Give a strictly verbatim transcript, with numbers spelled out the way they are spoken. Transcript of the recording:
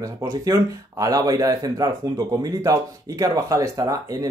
Esa posición, Alaba irá de central junto con Militao y Carvajal estará en el